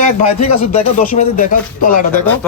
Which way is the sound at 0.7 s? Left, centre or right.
Centre.